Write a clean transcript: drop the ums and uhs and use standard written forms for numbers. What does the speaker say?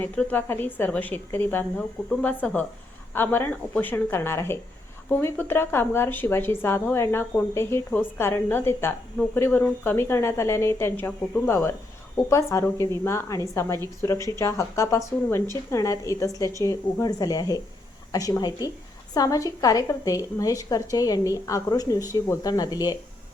नेतृत्वाखाली सर्व शेतकरी बांधव कुटुंबासह आमरण उपोषण करणार आहे. भूमिपुत्र कामगार शिवाजी जाधव यांना कोणतेही ठोस कारण न देता नोकरीवरून कमी करण्यात आल्याने त्यांच्या कुटुंबावर उपास, आरोग्य विमा आणि सामाजिक सुरक्षेच्या हक्कापासून वंचित करण्यात येत असल्याचे उघड झाले आहे, अशी माहिती सामाजिक कार्यकर्ते महेश करचे यांनी आक्रोश न्यूजशी बोलताना दिली आहे.